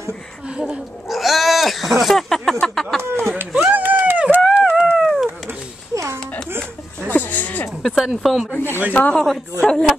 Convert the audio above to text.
Yeah. It's letting foam. Oh, it's so lovely.